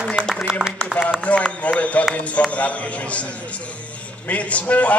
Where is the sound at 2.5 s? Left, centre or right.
Left.